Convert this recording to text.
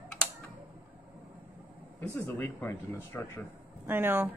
This is the weak point in the structure. I know.